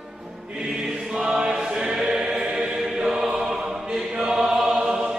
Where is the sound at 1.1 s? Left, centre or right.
Centre.